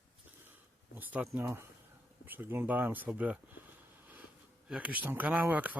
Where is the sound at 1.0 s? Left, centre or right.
Right.